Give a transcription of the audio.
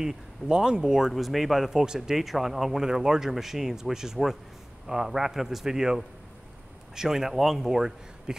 Longboard was made by the folks at Datron on one of their larger machines, which is worth wrapping up this video showing that longboard,